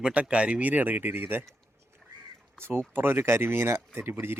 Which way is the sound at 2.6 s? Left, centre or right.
Right.